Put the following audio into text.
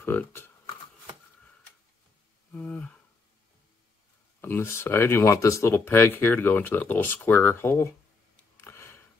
Put on this side, you want this little peg here to go into that little square hole.